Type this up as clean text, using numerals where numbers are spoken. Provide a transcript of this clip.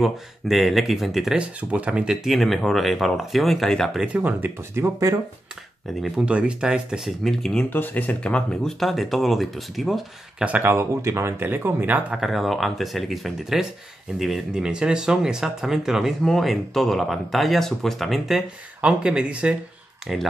Del X23 supuestamente tiene mejor valoración en calidad-precio con el dispositivo, pero desde mi punto de vista este 6500 es el que más me gusta de todos los dispositivos que ha sacado últimamente LeEco. Mirad, ha cargado antes el X23. En dimensiones son exactamente lo mismo en toda la pantalla supuestamente, aunque me dice en la